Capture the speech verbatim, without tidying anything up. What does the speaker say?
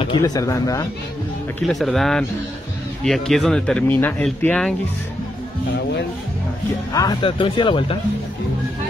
Aquiles Serdán, ¿verdad? Aquiles Serdán. Y aquí es donde termina el tianguis. A la vuelta. Aquí. Ah, ¿te, te a la vuelta?